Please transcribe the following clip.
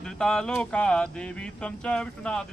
धृता लोका देवी त्वं च विष्णुना।